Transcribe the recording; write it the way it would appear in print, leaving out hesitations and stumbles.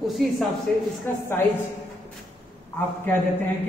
उसी हिसाब से इसका साइज आप क्या देते हैं।